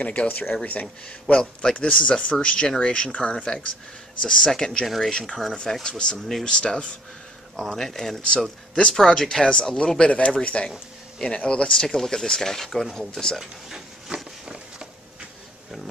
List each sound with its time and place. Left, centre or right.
0.0 s speech: left
1.3 s a man's voice: centre
4.8 s speech: centre
5.1 s speech: centre
6.4 s speech: centre
7.5 s speech: centre
7.8 s speech: centre
13.4 s speech: centre
14.1 s a sound: centre